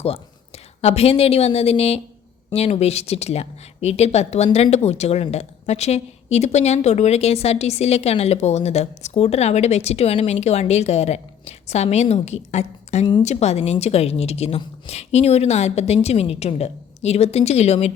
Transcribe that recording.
അഭയം തേടി വന്നതിനെ ഞാൻ ഉപേക്ഷിച്ചിട്ടില്ല. വീട്ടിൽ 10-12 പൂച്ചകളുണ്ട്. പക്ഷേ ഇതിപ്പോൾ ഞാൻ തൊടുപുഴ KSRTCയിലേക്കാണല്ലോ പോകുന്നത്. സ്കൂട്ടർ അവിടെ വെച്ചിട്ട് വേണം എനിക്ക് വണ്ടിയിൽ കയറാൻ. സമയം നോക്കി, 5:15 കഴിഞ്ഞിരിക്കുന്നു. ഇനി ഒരു 45 മിനിറ്റുണ്ട്. 25 കിലോമീറ്റർ.